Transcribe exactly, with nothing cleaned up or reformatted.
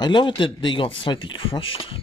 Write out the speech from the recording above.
I love it that they got slightly crushed.